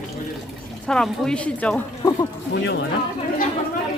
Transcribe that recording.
잘 안 보이시죠? 소녀 아냐?